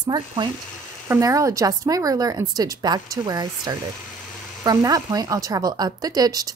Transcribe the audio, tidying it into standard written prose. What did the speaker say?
Mark point. From there, I'll adjust my ruler and stitch back to where I started. From that point, I'll travel up the ditch to